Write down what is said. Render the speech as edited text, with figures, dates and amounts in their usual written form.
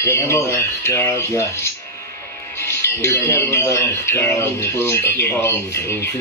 Quero mandar um recado. Eu quero mandar um recado para o.